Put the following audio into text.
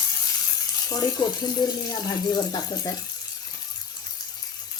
थोडी कोथिंबीर मी या भाजीवर टाकत आहे.